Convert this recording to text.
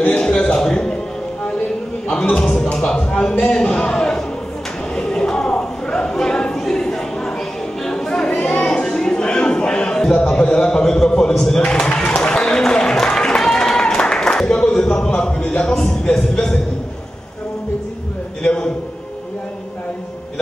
Né 13 avril en 1954. Amen. Il a tapé, il a quand même très fort le Seigneur Jésus-Christ. Alléluia. Quelqu'un que de temps qu'on a appelé, il y a comme Sylvestre. Sylvestre, c'est qui? C'est mon petit frère. Il est où? Il est en Italie.